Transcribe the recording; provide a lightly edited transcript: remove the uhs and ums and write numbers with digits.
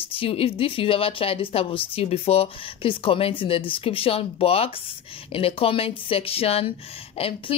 Stew. If you've ever tried this type of stew before, please comment in the description box, in the comment section, and please.